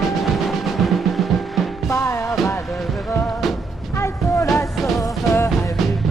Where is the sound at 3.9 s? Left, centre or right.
Left.